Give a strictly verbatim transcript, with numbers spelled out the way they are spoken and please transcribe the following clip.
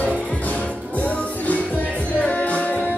No sleepless nights.